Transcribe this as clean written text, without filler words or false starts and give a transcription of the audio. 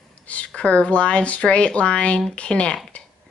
Curved line, straight line, connect.